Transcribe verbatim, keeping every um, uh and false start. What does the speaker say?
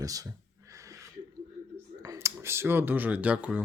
Все, дуже дякую.